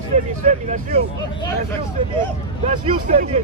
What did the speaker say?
Simeon, Simeon, that's you. That's you, Simeon. That's you, Simeon.